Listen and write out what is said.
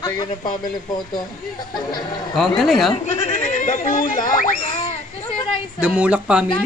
Taking a family photo. Oh, ang galing ah. Damulak. Kasi Raisa, The Muhlach family.